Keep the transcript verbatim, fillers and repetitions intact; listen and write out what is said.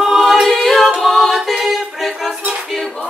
Марія, мати, прекрасно співає.